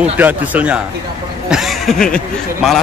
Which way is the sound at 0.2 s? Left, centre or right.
Centre.